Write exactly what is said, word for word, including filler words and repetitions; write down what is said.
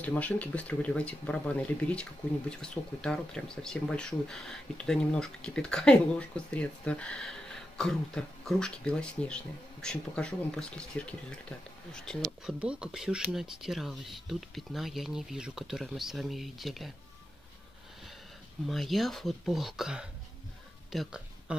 Машинки быстро выливайте в барабан или берите какую-нибудь высокую тару, прям совсем большую, и туда немножко кипятка и ложку средства. Круто! Кружки белоснежные. В общем, покажу вам после стирки результат. Слушайте, ну футболка Ксюшина отстиралась. Тут пятна я не вижу, которое мы с вами видели. Моя футболка. Так, а.